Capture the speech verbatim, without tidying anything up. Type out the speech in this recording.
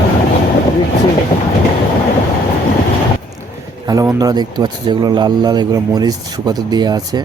Hello বন্ধুরা, দেখতে পাচ্ছ যেগুলো লাল লাল, এগুলো মরিচ শুকাতে দিয়ে আছে।